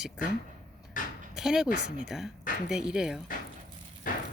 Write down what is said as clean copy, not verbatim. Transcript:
지금 캐내고 있습니다. 근데 이래요.